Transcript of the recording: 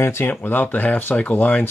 Transient without the half cycle line.